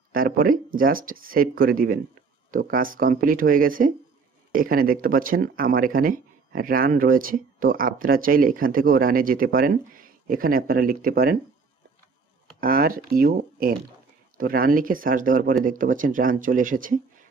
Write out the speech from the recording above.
তারপরে just save করে দিবেন। তো কাজ কমপ্লিট হয়ে গেছে। এখানে দেখতে পাচ্ছেন আমার এখানে রান রয়েছে। তো আপনারা চাইলে এখান থেকেও রানে যেতে পারেন। এখানে আপনারা লিখতে পারেন RUN। তো রান লিখে সার্চ দেওয়ার পরে দেখতে পাচ্ছেন রান চলে এসেছে।